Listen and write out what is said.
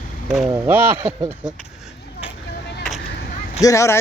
เออ อยู่แถวไหน